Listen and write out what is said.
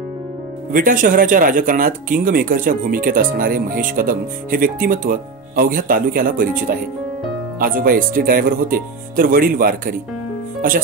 विटा शहराच्या राजकारणात किंग मेकरच्या भूमिकेत असणारे महेश कदम हे व्यक्तिमत्व अवघ्या तालुक्याला परिचित आहे. आजोबा ST driver होते तर वडील वारकरी. अशा.